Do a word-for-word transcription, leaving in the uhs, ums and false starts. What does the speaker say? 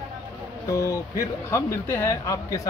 तो फिर हम मिलते हैं आपके साथ।